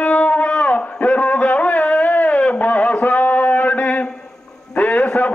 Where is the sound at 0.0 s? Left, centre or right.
Left.